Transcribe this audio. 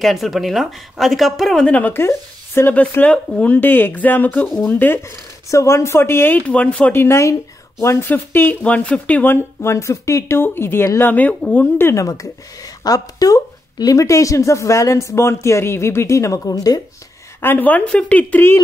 Cancel பண்ணிடலாம். அதுக்கப்புறம் வந்து நமக்கு சிலபஸில் உண்டு, எக்ஸாமுக்கு உண்டு. ஸோ 148, 149, 150, 151, 152 இது எல்லாமே உண்டு நமக்கு. Up to limitations of valence bond theory VBT நமக்கு உண்டு. அண்ட் 153.